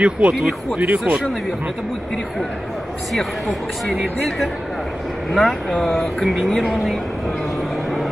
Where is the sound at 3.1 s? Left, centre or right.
Centre.